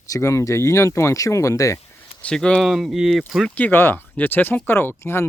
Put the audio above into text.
지금 이제 2년 동안 키운 건데, 지금 이 굵기가 이제 제 손가락 한